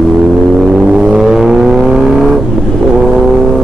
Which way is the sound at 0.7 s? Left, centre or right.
Centre.